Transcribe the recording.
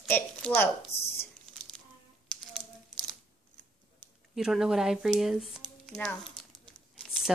It floats. You don't know what ivory is? No. It's so